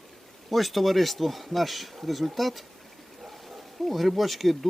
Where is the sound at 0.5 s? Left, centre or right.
Centre.